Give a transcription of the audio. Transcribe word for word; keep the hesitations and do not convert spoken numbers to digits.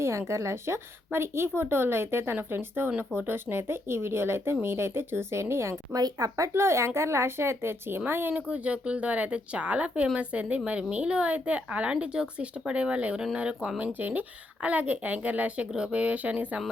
Anchor Lasya. మరి ఈ ఫోటోలో అయితే తన ఫ్రెండ్స్తో ఉన్న ఫొటోస్ని అయితే ఈ వీడియోలో అయితే మీరైతే చూసేయండి. యాంకర్ మరి అప్పట్లో యాంకర్ లాస్య అయితే చీమా ఏనుగు జోకుల ద్వారా అయితే చాలా ఫేమస్ అయింది. మరి మీలో అయితే అలాంటి జోక్స్ ఇష్టపడే వాళ్ళు ఎవరున్నారో కామెంట్ చేయండి. అలాగే యాంకర్ లాస్య గృహప్రవేశానికి సంబంధించి.